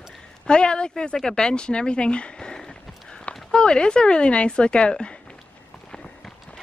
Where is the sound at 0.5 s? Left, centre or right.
Left.